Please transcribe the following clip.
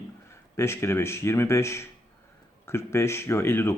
5 kere 5 25, 45, yok 59.